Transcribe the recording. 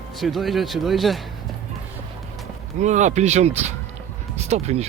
Czy dojdzie, czy dojdzie? No, 50, 150.